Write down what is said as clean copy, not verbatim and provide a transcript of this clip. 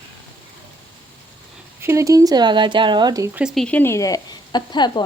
Feuilletine ဆိုတာကကြတော့ဒီ crispy ဖြစ်နေတဲ့အဖတ်ပေါ့။